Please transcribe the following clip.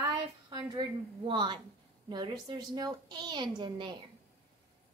501. Notice there's no and in there.